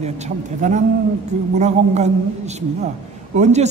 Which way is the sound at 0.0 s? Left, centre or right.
Right.